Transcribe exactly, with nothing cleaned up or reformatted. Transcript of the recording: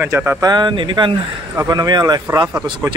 Dengan catatan ini kan apa namanya life raft atau sekoci.